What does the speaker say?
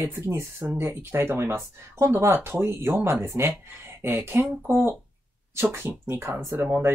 次に進んでいきたいと思います。今度は問い4番ですね。健康食品に関する問題。